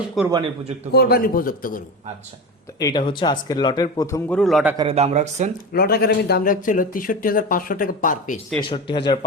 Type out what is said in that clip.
কোরবানি উপযুক্ত। কোরবানি উপযুক্ত গরু। আচ্ছা, তো এইটা হচ্ছে আজকের লটের প্রথম গরু। লট আকারে দাম রাখছেন? লট আকারে আমি দাম রাখছিল 63,500 টাকা পার পিস। 63,000।